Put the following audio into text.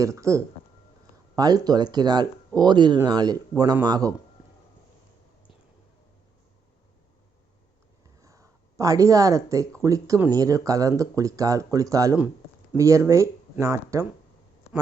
சேர்த்து பல் துலக்கினால் ஓரிரு நாளில் குணமாகும். படிகாரத்தை குளிக்கும் நீரில் கலந்து குளித்தாலும் வியர்வை நாற்றம்.